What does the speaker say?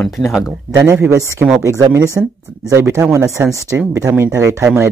मोनफिननो हागौ। दानिया फैबाय scheme of examination. जाय बिथांमोना साइन्स स्ट्रिम, बिथांमोननि थाखाय टाइम होनाय।